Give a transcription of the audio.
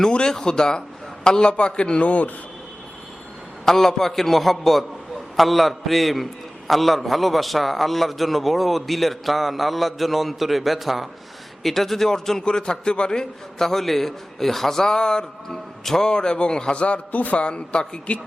নূরে খোদা, আল্লাহ পাকের নূর, আল্লাহ পাকের মহব্বত, আল্লাহর প্রেম, আল্লাহর ভালোবাসা, আল্লাহর জন্য বড় দিলের টান, আল্লাহর জন্য অন্তরে ব্যথা, এটা যদি অর্জন করে থাকতে পারে তাহলে হাজার ঝড় এবং হাজার তুফান তাকে।